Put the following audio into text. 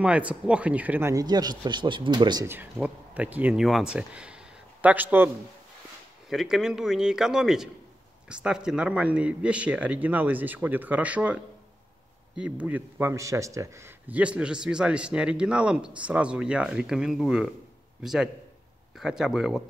Снимается плохо, ни хрена не держит, пришлось выбросить. Вот такие нюансы. Так что рекомендую не экономить. Ставьте нормальные вещи, оригиналы здесь ходят хорошо, и будет вам счастье. Если же связались с неоригиналом, сразу я рекомендую взять хотя бы вот.